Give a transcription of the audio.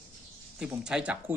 ที่ผมใช้จับคู่